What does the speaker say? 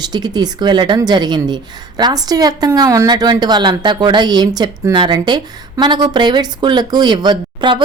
దృష్టికి తీసుకువెళ్ళడం జరిగింది. రాష్ట్ర వ్యాప్తంగా ఉన్నటువంటి వాళ్ళంతా కూడా ఏం చెప్తున్నారంటే, మనకు ప్రైవేట్ స్కూళ్ళకు ఇవ్వద్దు, ప్రభుత్వ.